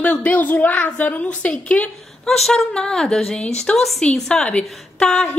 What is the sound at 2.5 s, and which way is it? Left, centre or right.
A woman's voice, centre.